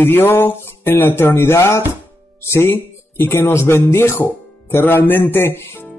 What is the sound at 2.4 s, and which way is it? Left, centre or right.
Speech, left.